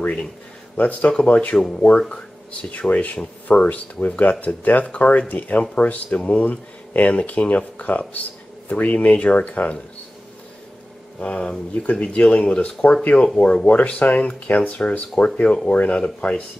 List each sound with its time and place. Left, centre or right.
0.7 s speech: left
11.1 s speech: left